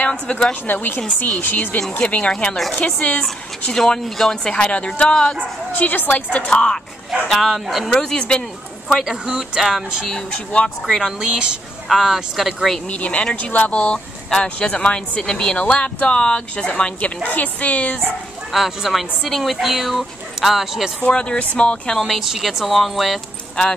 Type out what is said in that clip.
Ounce of aggression that we can see. She's been giving our handler kisses. She's been wanting to go and say hi to other dogs. She just likes to talk. And Rosie's been quite a hoot. She walks great on leash. She's got a great medium energy level. She doesn't mind sitting and being a lap dog. She doesn't mind giving kisses. She doesn't mind sitting with you. She has 4 other small kennel mates she gets along with.